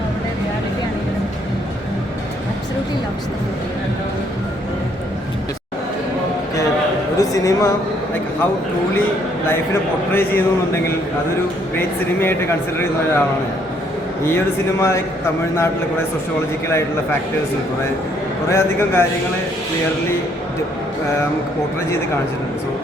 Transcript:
അവരുടെ റിയാലിറ്റി ആണെങ്കിലും, absolutely loves the movie. ഒരു cinema like how truly ലൈഫിനെ പോർട്രേ ചെയ്യുന്നുണ്ടെങ്കിൽ അതൊരു ഗ്രേറ്റ് സിനിമയായിട്ട് കൺസിഡർ ചെയ്യുന്ന ഒരാളാണ് ഞാൻ. ഈ ഒരു സിനിമ ലൈക്ക് തമിഴ്നാട്ടിലെ കുറേ സോഷ്യോളജിക്കലായിട്ടുള്ള ഫാക്ടേഴ്സും കുറേ കുറേ അധികം കാര്യങ്ങൾ ക്ലിയർലി നമുക്ക് പോർട്രേ ചെയ്ത് കാണിച്ചിട്ടുണ്ട്. സോ.